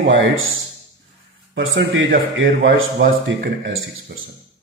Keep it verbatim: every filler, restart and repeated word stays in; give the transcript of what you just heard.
Voids, percentage of air voids was taken as six percent.